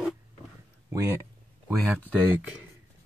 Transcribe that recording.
We have to take.